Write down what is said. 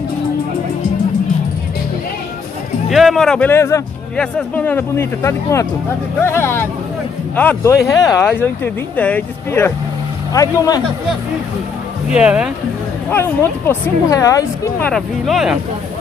E aí, Moral, beleza? E essas bananas bonitas, tá de quanto? Tá de R$2. Ah, R$2, eu entendi 10, despia. Aí como é? E é, né? Olha, um monte por R$5, que maravilha, olha.